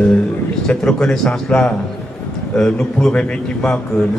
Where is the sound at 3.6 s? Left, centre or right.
Centre.